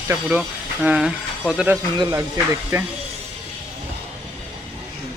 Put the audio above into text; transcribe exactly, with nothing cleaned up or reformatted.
পুরো কতটা সুন্দর লাগছে দেখতে।